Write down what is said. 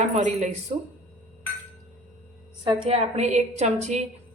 મરી લઈશું. સાથે આપણે 1 ચમચી.